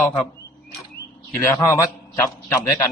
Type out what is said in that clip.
ครับ ที่เหลือเฮามาจับด้วยกัน